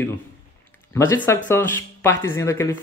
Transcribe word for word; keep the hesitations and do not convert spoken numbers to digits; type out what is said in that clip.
Mas a gente sabe que são as partezinhas daquele.